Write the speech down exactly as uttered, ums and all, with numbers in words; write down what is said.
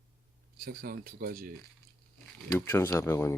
색상은 두 가지. 육천사백 원.